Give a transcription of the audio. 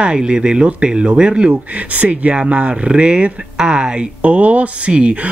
Baile del Hotel Overlook se llama Red Eye. Oh sí,